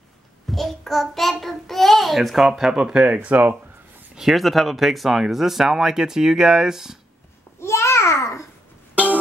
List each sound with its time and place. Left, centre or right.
0.5 s child singing: centre
1.4 s a child's voice: centre; by 3.5 s right
4.2 s speech: centre
7.6 s babbling: left
8.9 s music: right